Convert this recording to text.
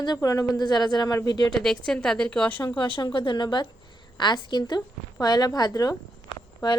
পুরনো বন্ধু যারা যারা আমার ভিডিওটা দেখছেন তাদেরকে অসংখ্য অসংখ্য ধন্যবাদ। আজ কিন্তু পয়লা ভাদ্র।